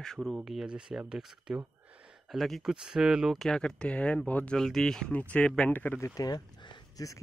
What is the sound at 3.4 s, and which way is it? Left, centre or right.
Speech, centre.